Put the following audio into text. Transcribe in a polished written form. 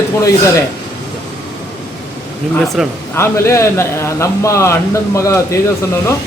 ಎತ್ಕೊಂಡು ಹೋಗಿದ್ದಾರೆ. ನಿಮ್ಮ ಹೆಸರಣ್ಣ? ಆಮೇಲೆ ನಮ್ಮ ಅಣ್ಣನ ಮಗ ತೇಜಸ್ ಅನ್ನೋನು.